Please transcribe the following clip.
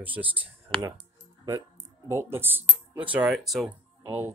It's just, I don't know. But bolt looks all right, so I'll